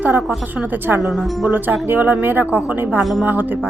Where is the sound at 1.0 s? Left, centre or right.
Centre.